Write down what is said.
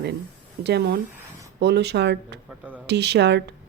যেমন polo shirt, T shirt.